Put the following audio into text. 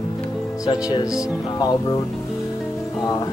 Such as foul brood.